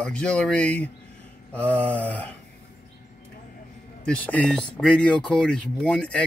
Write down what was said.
Auxiliary. This is radio code is 1X.